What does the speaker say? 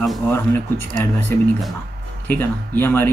अब और हमने कुछ ऐड वैसे भी नहीं करना, ठीक है ना। ये हमारी।